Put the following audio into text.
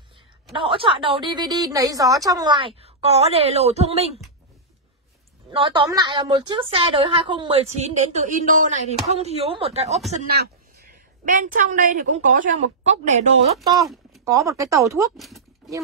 Hỗ trợ đầu DVD lấy gió trong ngoài, có đề lổ thông minh. Nói tóm lại là một chiếc xe đời 2019 đến từ Indo này thì không thiếu một cái option nào. Bên trong đây thì cũng có cho em một cốc để đồ rất to, có một cái tẩu thuốc. Nhưng